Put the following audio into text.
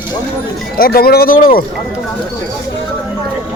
আর tomato কত করে গো?